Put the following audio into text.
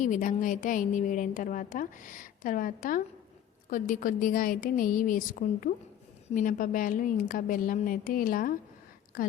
ఈ విధంగా అయితే అయింది. వేడైన తర్వాత కొద్ది కొద్దిగా అయితే నెయ్యి వేసుకుంటూ మినపబ్యాళ్ళు ఇంకా బెల్లం అయితే ఇలా.